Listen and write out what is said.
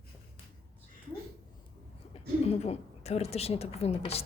No bo teoretycznie to powinno być.